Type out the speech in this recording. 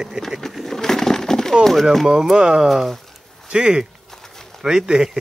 Hola, mamá. Che, reíte.